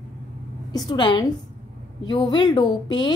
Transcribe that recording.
Students, you will do page